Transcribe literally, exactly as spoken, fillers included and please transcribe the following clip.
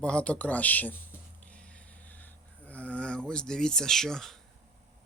Набагато краще. Е, Ось дивіться, що.